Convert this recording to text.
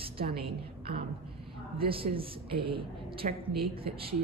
Stunning. This is a technique that she